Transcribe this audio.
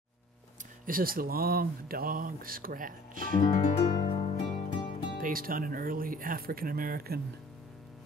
This is the Long Dog Scratch, based on an early African American.